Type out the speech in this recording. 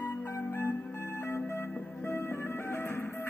(no speech)